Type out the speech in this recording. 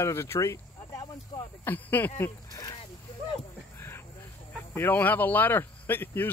Out of the tree. That one's garbage. Abby, Maddie, throw that one. You don't have a ladder? Use.